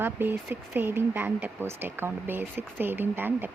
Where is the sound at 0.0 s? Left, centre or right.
Right.